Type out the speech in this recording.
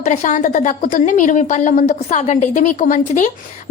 ప్రశాంతత దక్కుతుంది. మీరు మీ పనుల ముందుకు సాగండి. ఇది మీకు మంచిది.